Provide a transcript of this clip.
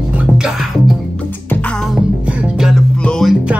You got the flow in time.